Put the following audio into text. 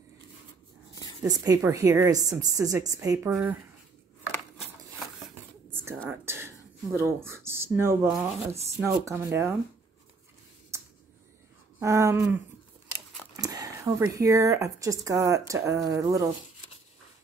This paper here is some Sizzix paper. It's got a little snowball, snow coming down. Over here, I've just got a little